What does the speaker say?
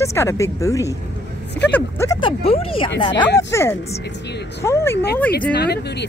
It's got a big booty. Look at the booty on that elephant. It's huge. Holy moly, dude. It's not a booty.